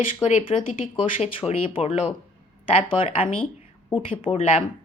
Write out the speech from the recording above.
করে প্রতিটি কোষে ছড়িয়ে পড়ল। তারপর আমি উঠে পড়লাম।